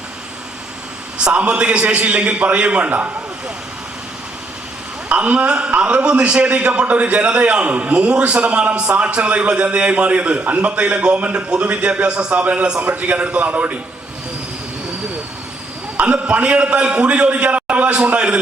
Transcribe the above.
സാമ്പത്തിക ശേഷിയില്ലെങ്കിൽ പറയുകയും വേണ്ട. അന്ന് അറിവ് നിഷേധിക്കപ്പെട്ട ഒരു ജനതയാണ് 100% സാക്ഷരതയുള്ള ജനതയായി മാറിയത്. 57-ലെ ഗവൺമെന്റ് പൊതുവിദ്യാഭ്യാസ സ്ഥാപനങ്ങളെ സംരക്ഷിക്കാൻ എടുത്ത നടപടി. അന്ന് പണിയെടുത്താൽ കൂലി ചോദിക്കാൻ അവകാശം ഉണ്ടായിരുന്നില്ല.